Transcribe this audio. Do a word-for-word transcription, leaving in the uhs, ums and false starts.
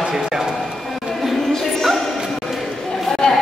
茄酱。